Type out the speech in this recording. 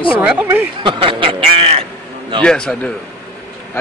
Around me? No. Yes, I do.